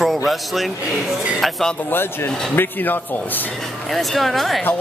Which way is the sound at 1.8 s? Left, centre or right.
Left.